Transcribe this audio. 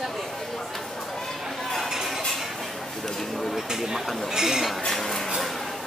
Itu daging bebeknya dia makan dong ya. Nah.